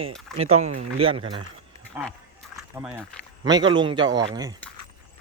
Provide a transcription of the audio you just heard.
ไม่ต้องเลื่อนกันนะ อ้าวทำไมอ่ะ ไม่ก็ลุงจะออกไง